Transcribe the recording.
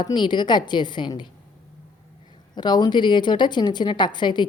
నీట్గా కట్ చేసేయండి. రౌండ్ తిరిగే చోట చిన్న చిన్న టక్స్ అయితే.